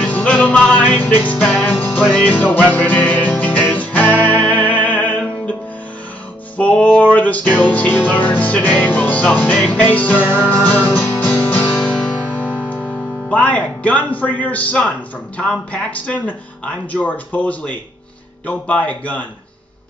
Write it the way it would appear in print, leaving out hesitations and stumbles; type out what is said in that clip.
His little mind expand, place a weapon in his hand. For the skills he learns today will someday pay, sir. Buy a Gun for Your Son from Tom Paxton. I'm George Possley. Don't buy a gun.